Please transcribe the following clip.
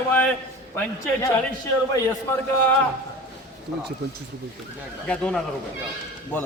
रुपये, 4500 रुपये, यस मार्का. 225 रुपये. घ्या 2000 रुपये. बोला.